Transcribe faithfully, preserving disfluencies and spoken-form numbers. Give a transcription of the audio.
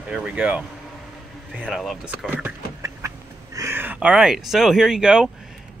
There we go. Man, I love this car. All right, so here you go.